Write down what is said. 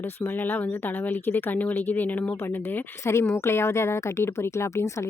ஸ்மெல்லெல்லாம் வந்து தலை வலிக்குது, கண்ணு வலிக்குது, என்னென்னமோ பண்ணுது. சரி மூக்கிலையாவது ஏதாவது கட்டிட்டு பொறிக்கலாம் அப்படின்னு சொல்லி.